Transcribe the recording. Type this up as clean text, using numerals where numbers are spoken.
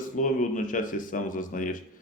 Словом і водночас і сам зазнаєш.